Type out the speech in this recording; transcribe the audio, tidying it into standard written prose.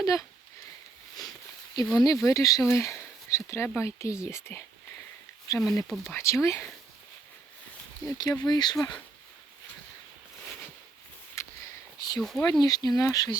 І вони вирішили, що треба йти їсти. Вже мене побачили, як я вийшла. Сьогоднішня наша